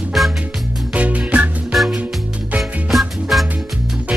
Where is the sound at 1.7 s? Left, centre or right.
Centre.